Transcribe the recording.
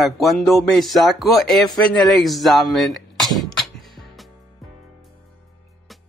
Cuando me saco F en el examen.